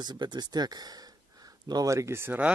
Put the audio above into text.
Bet vis tiek nuovargis yra.